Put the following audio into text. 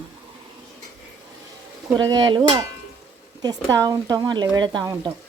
కూరగాయలు తెస్తూ ఉంటాము, అట్లా పెడతా ఉంటాం.